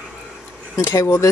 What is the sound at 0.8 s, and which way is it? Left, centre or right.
Speech, left.